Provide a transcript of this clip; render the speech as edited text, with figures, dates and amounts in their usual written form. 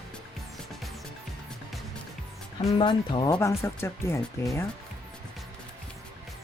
한 번 더 방석 접기 할게요.